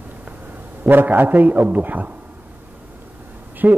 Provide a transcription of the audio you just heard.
وركعتي الضحى. شيء.